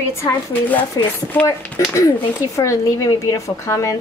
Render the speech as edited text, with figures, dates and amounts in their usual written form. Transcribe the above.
For your time, for your love, for your support. Thank you for leaving me beautiful comments.